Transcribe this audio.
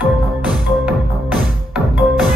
(no speech)